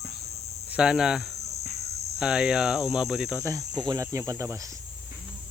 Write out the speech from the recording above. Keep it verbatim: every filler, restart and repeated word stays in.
Sana ay uh, umabot ito. Tara, kukunin natin yung pantabas.